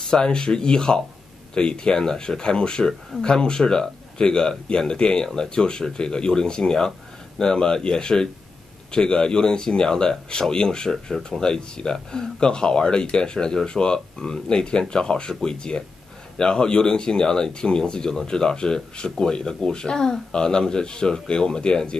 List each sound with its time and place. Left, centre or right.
0.0 s speech: centre